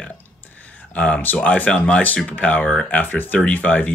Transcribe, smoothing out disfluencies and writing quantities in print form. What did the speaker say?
So I found my superpower after 35